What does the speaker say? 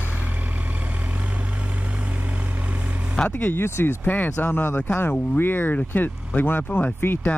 I have to get used to these pants. I don't know, they're kind of weird. I can't, like when I put my feet down,